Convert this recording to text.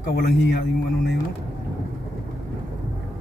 Kawalang hiya yung ano na yun, no?